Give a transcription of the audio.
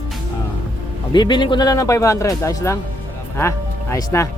Ah. Oh, bibilin ko na lang ng 500. Ayos lang. Ha? Ayos na.